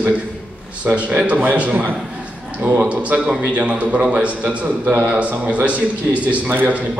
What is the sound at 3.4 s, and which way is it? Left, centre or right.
A man's voice, right.